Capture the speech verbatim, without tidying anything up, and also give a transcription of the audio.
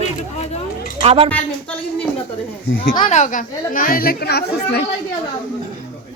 আবার না না ওগা না, এলে কোনো আফসোস নাই।